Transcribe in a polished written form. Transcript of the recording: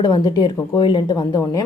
வந்துட்டே இருக்கும். கோயிலன்ட்டு வந்த உடனே.